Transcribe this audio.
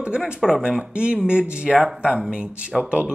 Outro grande problema, imediatamente, é o tal do